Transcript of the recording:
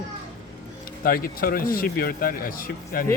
딸기철은 12월 달에, 아, 10 아니.